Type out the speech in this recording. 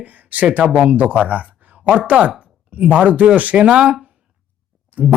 সেটা বন্ধ করার। অর্থাৎ ভারতীয় সেনা।